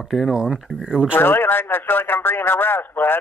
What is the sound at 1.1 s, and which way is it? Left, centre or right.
Speech, left.